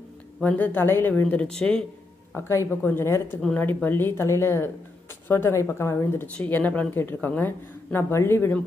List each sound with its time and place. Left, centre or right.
0.4 s speech: left
1.4 s speech: centre
2.3 s speech: left
6.2 s speech: centre